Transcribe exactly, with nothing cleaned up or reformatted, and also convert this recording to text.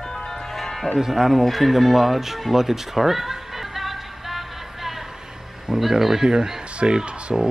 Oh, there's an Animal Kingdom Lodge luggage cart. What do we got over here? Saved Souls.